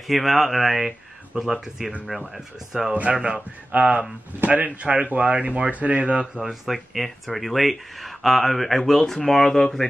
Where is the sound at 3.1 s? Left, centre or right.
Centre.